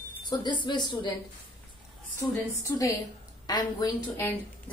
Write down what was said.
So this way, students, today I am going to end.